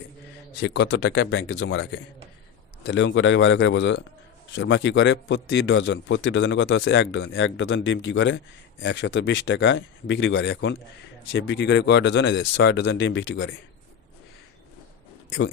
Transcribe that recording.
সে কত টাকা ব্যাংকে জমা রাখে? তাহলে অঙ্কটাকে ভালো করে বোঝো। শর্মা কী করে? প্রতি ডজনে কত আছে? এক ডজন। এক ডজন ডিম কী করে? 120 টাকায় বিক্রি করে। এখন সে বিক্রি করে কয় ডজন? এই যে 6 ডজন ডিম বিক্রি করে। এবং